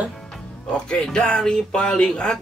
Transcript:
Oke, dari paling atas.